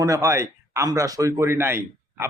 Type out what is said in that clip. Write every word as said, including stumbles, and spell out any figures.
মনে হয় আমরা সই করি নাই।